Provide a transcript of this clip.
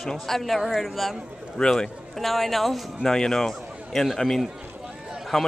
I've never heard of them. Really? But now I know. Now you know. And I mean, how much